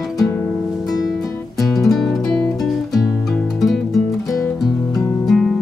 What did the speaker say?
(no speech)